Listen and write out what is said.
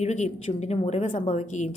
വീഴുകയും ചുണ്ടിന് മുറിവ് സംഭവിക്കുകയും.